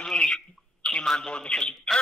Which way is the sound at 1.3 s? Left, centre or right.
Centre.